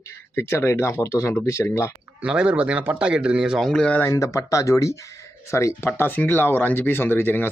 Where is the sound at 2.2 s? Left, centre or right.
Centre.